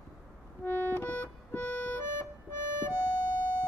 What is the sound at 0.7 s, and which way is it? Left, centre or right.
Music, left.